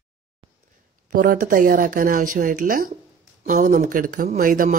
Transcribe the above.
പൊറോട്ട തയ്യാറാക്കാൻ ആവശ്യമായിട്ടുള്ള മാവ് നമുക്കെടുക്കാം. മൈദ.